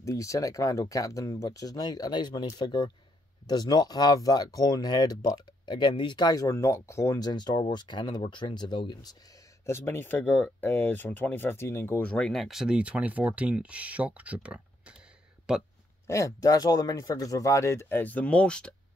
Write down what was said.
The Senate Commando Captain, which is nice, a nice minifigure, does not have that clone head, but again, these guys were not clones in Star Wars canon, they were trained civilians. This minifigure is from 2015 and goes right next to the 2014 Shocktrooper. But yeah, that's all the minifigures we've added. It's the most